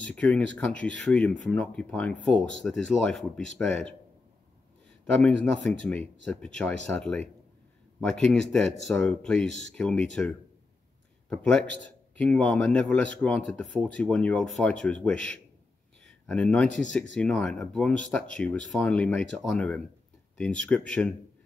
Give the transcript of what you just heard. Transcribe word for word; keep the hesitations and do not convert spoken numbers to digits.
Securing his country's freedom from an occupying force that his life would be spared. "That means nothing to me," said Pichai sadly. "My king is dead, so please kill me too." Perplexed, King Rama nevertheless granted the forty-one-year-old fighter his wish, and in nineteen sixty-nine a bronze statue was finally made to honor him. The inscription,